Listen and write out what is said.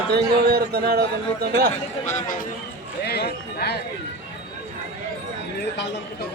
ఇంకో వేరు తనాడు.